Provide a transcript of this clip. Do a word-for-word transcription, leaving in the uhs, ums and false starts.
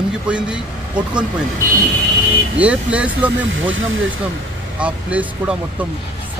మునిగిపోయింది, కొట్టుకొని పోయింది. ఏ ప్లేస్లో మేము భోజనం చేసినాం ఆ ప్లేస్ కూడా మొత్తం.